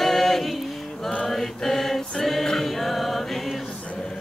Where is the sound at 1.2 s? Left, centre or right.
Centre.